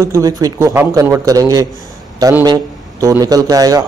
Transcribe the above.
Cubic feet को हम convert करेंगे टन में तो निकल के आएगा।